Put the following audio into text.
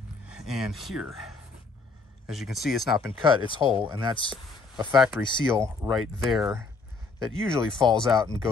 And here, as you can see, it's not been cut, it's whole, and that's a factory seal right there that usually falls out and goes.